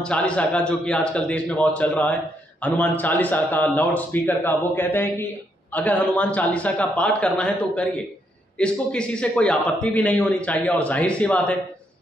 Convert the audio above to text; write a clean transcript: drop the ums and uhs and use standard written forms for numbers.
चालीसा का, जो कि आजकल देश में बहुत चल रहा है, हनुमान चालीसा का, लाउड स्पीकर का, वो कहते हैं कि अगर हनुमान चालीसा का पाठ करना है तो करिए, इसको किसी से कोई आपत्ति भी नहीं होनी चाहिए। और जाहिर सी बात है,